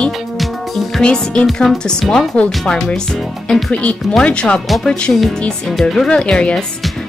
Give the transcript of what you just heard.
Increase income to smallholder farmers, and create more job opportunities in the rural areas.